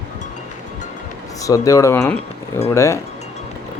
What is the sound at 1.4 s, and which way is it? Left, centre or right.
Speech, centre.